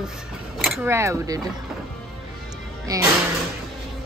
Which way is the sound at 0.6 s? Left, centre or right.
Centre.